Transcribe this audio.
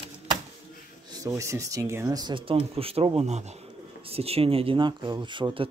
180 тенге. Но если тонкую штробу надо, сечение одинаковое, лучше вот это.